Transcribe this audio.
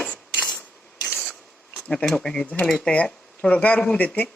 आता हो का, हे झालंय तयार. थोडं गार होऊ देते.